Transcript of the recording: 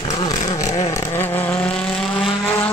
(no speech)